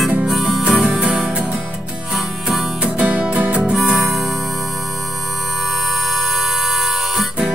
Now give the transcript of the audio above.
(no speech)